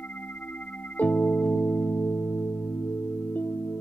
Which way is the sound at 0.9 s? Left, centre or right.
Left.